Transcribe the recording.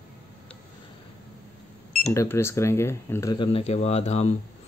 Enter press करेंगे। Inter करने के बाद हम